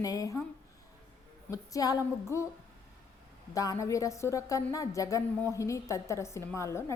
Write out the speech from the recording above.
స్నేహం, ముత్యాల ముగ్గు, దానవీర శూరకర్ణ, జగన్మోహిని తదితర సినిమాల్లో.